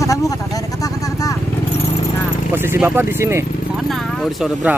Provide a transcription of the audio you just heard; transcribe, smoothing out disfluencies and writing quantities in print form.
Kata kata. Nah, posisi Bapak di sini? Sana. Oh, di seberang.